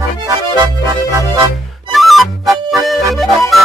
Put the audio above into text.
(no speech)